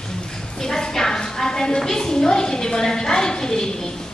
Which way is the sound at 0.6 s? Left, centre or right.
Centre.